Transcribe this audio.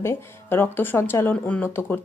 রক্ত সঞ্চালন উন্নত করতে।